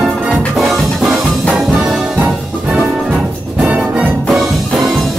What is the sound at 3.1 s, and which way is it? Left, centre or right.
Music, centre.